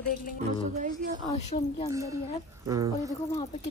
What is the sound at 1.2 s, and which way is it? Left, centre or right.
Speech, centre.